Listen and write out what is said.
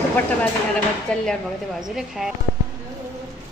बट्टा बाजा खाना मजाले ल्याउनु भएको थियो भाउजूले, खाए।